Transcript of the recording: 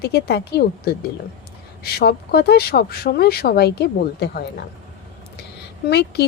দিকে তাকিয়ে উত্তর দিল, সব কথা সব সময় সবাইকে বলতে হয় না। মেঘ।